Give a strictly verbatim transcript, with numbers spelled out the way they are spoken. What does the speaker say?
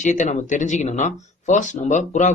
விஷயத்தை நம்ம தெரிஞ்சுக்கணும்னா ஃபர்ஸ்ட் நம்ம புறா.